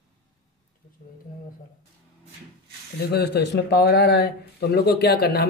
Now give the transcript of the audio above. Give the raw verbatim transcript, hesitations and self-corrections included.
तो देखो दोस्तों इसमें पावर आ रहा है। तो हम लोग को क्या करना है,